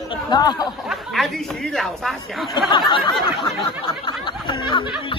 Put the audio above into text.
啊，你是老啥小？